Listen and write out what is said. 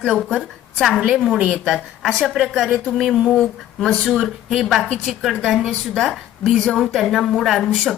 लवकर चांगले मोड येतात. अशा प्रकारे तुम्ही मूग, मसूर हे बाकीचे कडधान्य सुद्धा भिजवून त्यांना मोड आणू शकता.